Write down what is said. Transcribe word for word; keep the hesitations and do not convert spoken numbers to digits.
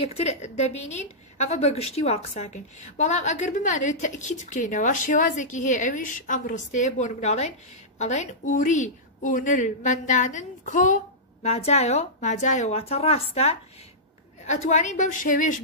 یەکتر دەبینین. ئەمە بەگشتی وا قساکەین، بەڵام ئەگەر بمانەوێت تەئکید بکەینەوە شێوازێکی هەیە، ئەویش ئەم ڕستەیە. بۆ نمونە ئەڵێن ئەڵێن 우리 오늘 만나는 거 맞아요. 맞아요 واتە ڕاستە. ئەتوانین بەم شێوێش.